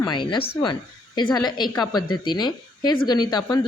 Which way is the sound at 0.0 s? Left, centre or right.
Centre.